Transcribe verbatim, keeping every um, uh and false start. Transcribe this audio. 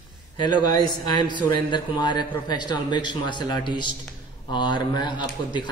Hello guys, I am Surendra Kumar, a professional mixed martial artist, और मैं आपको दिखा।